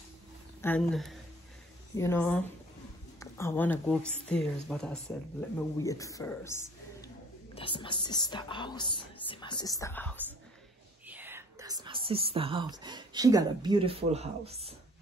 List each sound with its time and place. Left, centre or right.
0.6 s speech: centre
11.1 s speech: centre